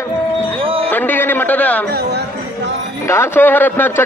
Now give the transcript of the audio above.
ಬಂಡಿಗಣಿ ಮಠದ ದಾಸೋಹ ರತ್ನ.